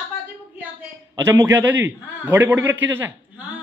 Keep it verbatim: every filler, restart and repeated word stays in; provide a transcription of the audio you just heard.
अच्छा मुखिया था जी। हाँ। घोड़ी घोड़ी भी रखी जैसे। हाँ।